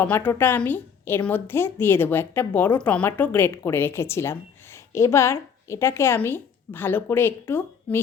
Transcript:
টমাটোটা আমি এর মধ্যে দিয়ে দেবো। একটা বড় টমাটো গ্রেট করে রেখেছিলাম। এবার এটাকে আমি ভালো করে একটু।